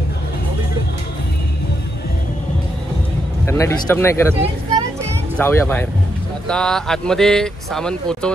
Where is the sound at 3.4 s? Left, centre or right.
Centre.